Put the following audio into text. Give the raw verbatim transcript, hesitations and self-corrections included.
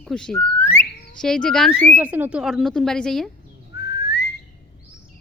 খুশি। সেই যে গান শুরু করছে নতুন ওর নতুন বাড়ি যাইয়ে।